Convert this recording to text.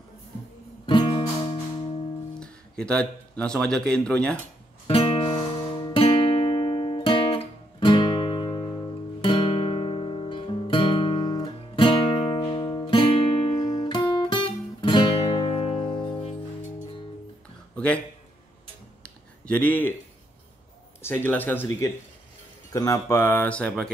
Kita langsung aja ke intronya. Oke. Jadi saya jelaskan sedikit kenapa saya pakai.